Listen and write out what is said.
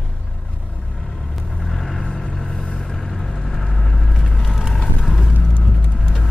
(no speech)